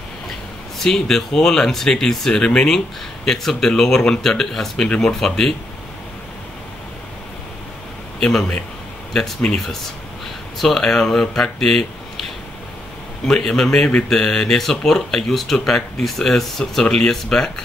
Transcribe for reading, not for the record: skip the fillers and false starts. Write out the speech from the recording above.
See, the whole uncinate is remaining except the lower 1/3 has been removed for the MMA, that's mini FESS. So I have packed the MMA with the Nasopore. I used to pack this several years back.